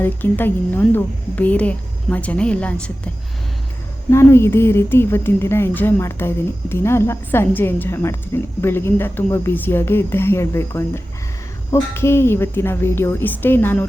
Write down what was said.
ಅದಕ್ಕಿಂತ ಇನ್ನೊಂದು ಬೇರೆ ಮಜಾನೇ ಇಲ್ಲ ಅನಿಸುತ್ತೆ. ನಾನು ಇದೇ ರೀತಿ ಇವತ್ತಿನ ದಿನ ಎಂಜಾಯ್ ಮಾಡ್ತಾಯಿದ್ದೀನಿ. ದಿನ ಅಲ್ಲ, ಸಂಜೆ ಎಂಜಾಯ್ ಮಾಡ್ತಿದ್ದೀನಿ. ಬೆಳಗಿಂದ ತುಂಬ ಬ್ಯುಸಿಯಾಗೇ ಇದ್ದೆ ಹೇಳಬೇಕು ಅಂದರೆ. ಓಕೆ, ಇವತ್ತಿನ ವಿಡಿಯೋ ಇಷ್ಟೇ. ನಾನು.